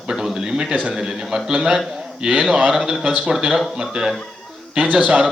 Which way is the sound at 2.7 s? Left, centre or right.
Centre.